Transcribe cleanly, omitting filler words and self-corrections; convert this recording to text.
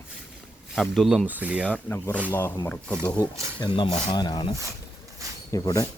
അബ്ദുള്ള മുസ്ലിയാർ നവ്വറല്ലാഹു മർക്കദഹു എന്ന മഹാനാണ് ഇവിടെ.